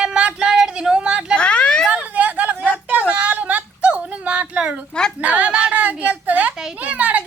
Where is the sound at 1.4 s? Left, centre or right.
Centre.